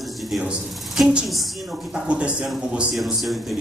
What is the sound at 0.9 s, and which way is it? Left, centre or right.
Speech, centre.